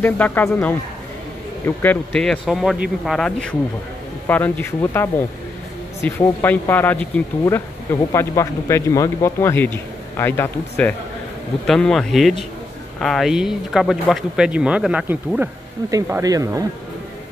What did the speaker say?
Dentro da casa não. Eu quero ter é só modo de emparar de chuva. Parando de chuva tá bom. Se for para emparar de quintura, eu vou para debaixo do pé de manga e boto uma rede. Aí dá tudo certo. Botando uma rede, aí acaba debaixo do pé de manga, na quintura, não tem pareia não.